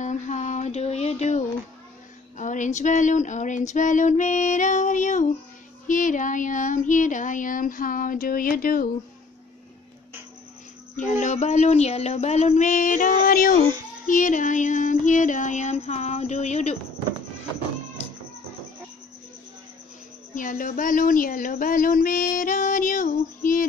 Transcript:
How do you do? Orange balloon, orange balloon, where are you? Here I am, here I am, how do you do? Yellow balloon, yellow balloon, where are you? Here I am, here I am, how do you do? Yellow balloon, yellow balloon, where are you? Here